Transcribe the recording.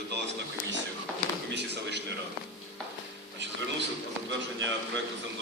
Розглядалось на комісіях, комісії селищної ради. Значить, звернувся про затвердження проекту.